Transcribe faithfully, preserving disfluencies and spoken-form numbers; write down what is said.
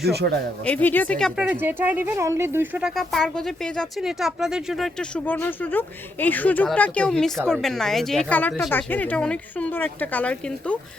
দুইশো টাকা। এই ভিডিও থেকে আপনারা যেটাই নেবেন অনলি দুইশো টাকা পার গজে পেয়ে যাচ্ছেন। এটা আপনাদের জন্য একটা সুবর্ণ সুযোগ, এই সুযোগটা কেউ মিস করবেন না। এই যে এই কালারটা দেখেন, এটা অনেক সুন্দর একটা কালার কিন্তু।